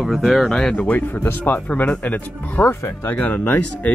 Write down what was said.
Over there, and I had to wait for this spot for a minute, and it's perfect. I got a nice